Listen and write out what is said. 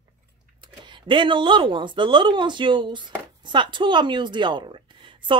Then the little ones. The little ones use, two of them use deodorant. So